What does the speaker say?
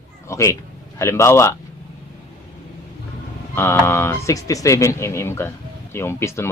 Okay, halimbawa, 67 mm ka yung piston mo.